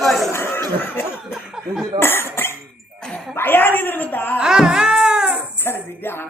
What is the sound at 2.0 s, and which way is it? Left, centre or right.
A woman's voice, left.